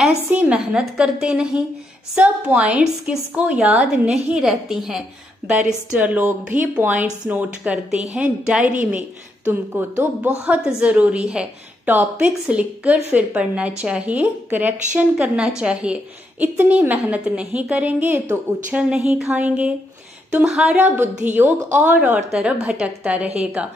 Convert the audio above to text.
ऐसी मेहनत करते नहीं। सब पॉइंट्स किसको याद नहीं रहती हैं। बैरिस्टर लोग भी पॉइंट्स नोट करते हैं डायरी में। तुमको तो बहुत जरूरी है। टॉपिक्स लिखकर फिर पढ़ना चाहिए, करेक्शन करना चाहिए। इतनी मेहनत नहीं करेंगे तो उछल नहीं खाएंगे। तुम्हारा बुद्धि योग और और तरफ भटकता रहेगा।